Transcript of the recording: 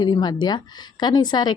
ఈ మధ్య. కానీ ఈసారి.